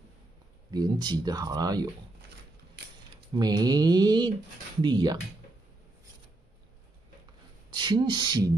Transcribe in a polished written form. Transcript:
连击的好拉油，梅利亚，清洗。